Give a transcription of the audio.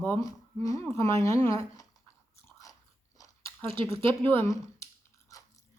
พร้อม ทำไมนั้นนะ เขาจะไปเก็บอยู่อัน